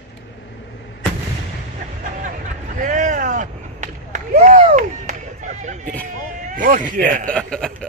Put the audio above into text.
Yeah! Woo! Fuck yeah!